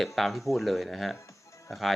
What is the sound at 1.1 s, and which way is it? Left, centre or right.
Music, left.